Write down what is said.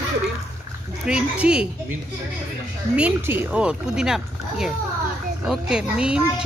Green tea, mint tea, ও পুদিনা ইয়ে, ওকে, mint.